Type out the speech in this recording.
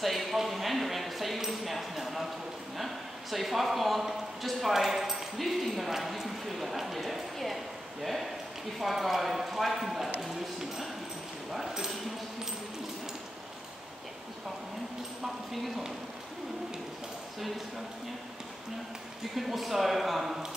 Say, hold your hand around it, say you're this mouse now and I'm talking, yeah? So if I've gone, just by lifting the reins, you can feel that, yeah? Yeah. Yeah? If I go and tighten that and loosen that, you can feel that, but you can also feel the this, yeah? Yeah. Just bump your hand, just bump your fingers on it. Fingers up. So you just go, yeah, yeah. You can also